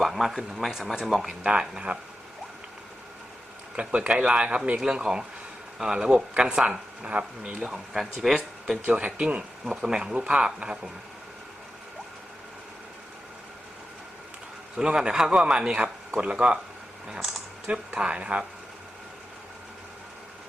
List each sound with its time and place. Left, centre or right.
0.0 s speech: centre
1.5 s speech: right
3.8 s speech: centre
4.8 s speech: centre
7.9 s speech: centre
9.0 s speech: right
9.6 s speech: centre
14.8 s speech: centre
17.7 s speech: right